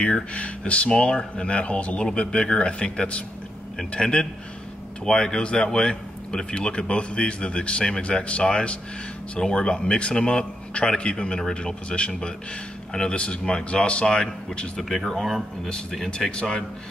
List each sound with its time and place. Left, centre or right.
0.0 s a man's voice: left
13.1 s speech: centre
14.8 s speech: centre
16.1 s a man's voice: centre